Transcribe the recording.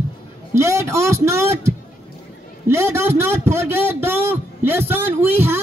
Let us not forget the lesson we have.